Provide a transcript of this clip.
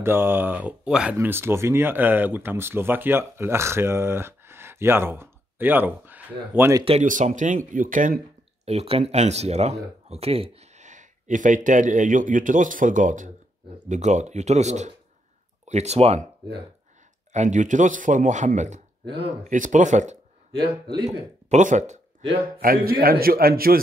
هذا واحد من سلوفينيا، قلت من سلوفاكيا، الأخ يارو. يارو. When I tell you something, you can answer. Huh? Yeah. Okay. If I tell you, you trust for God, the God, you trust. God. It's one. And you trust for Muhammad. It's prophet. Yeah, believe it. Prophet. Yeah. And